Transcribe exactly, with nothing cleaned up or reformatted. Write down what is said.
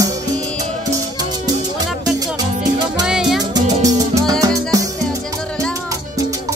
Y una persona así como ella no debe andar este, haciendo relajo.